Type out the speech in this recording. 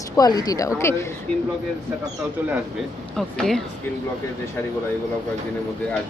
কোয়ালিটিটা। ওকে, স্কিন ব্লকের সেটআপটাও চলে আসবে। ওকে, স্কিন ব্লকের যে শাড়িগুলো এগুলো কয়েকদিনের মধ্যে আসবে।